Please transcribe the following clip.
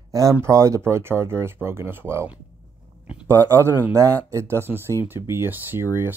And probably the ProCharger is broken as well. But other than that, it doesn't seem to be a serious